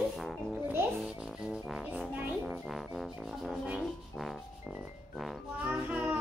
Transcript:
Let's do this. This line, upper line. Wow.